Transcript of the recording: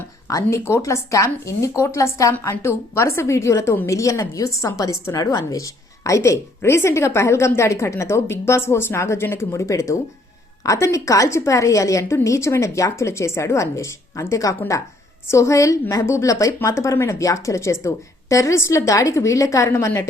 అన్ని కోట్ల స్కామ్, ఇన్ని కోట్ల స్కామ్ అంటూ వరుస వీడియోలతో మిలియన్ల వ్యూస్ సంపాదిస్తున్నాడు అన్వేష్. అయితే రీసెంట్ గా పహల్గాం దాడి ఘటనతో big boss host నాగార్జునకి ముడిపెడుతూ అతన్ని కాల్చిపారేయాలి అంటూ నీచమైన వ్యాఖ్యలు చేశాడు అన్వేష్. అంతేకాకుండా సోహైల్, మెహబూబ్లపై మతపరమైన వ్యాఖ్యలు చేస్తూ టెర్రరిస్టుల దాడికి వీళ్లే కారణమన్నట్టు.